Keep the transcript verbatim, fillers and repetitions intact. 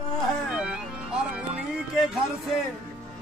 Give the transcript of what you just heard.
है और उन्हीं के घर से।